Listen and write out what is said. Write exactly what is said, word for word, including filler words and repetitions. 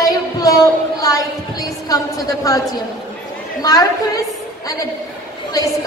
Blue Light, please come to the podium. Marcus and please.